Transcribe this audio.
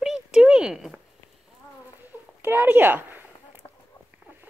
What are you doing? Get out of here.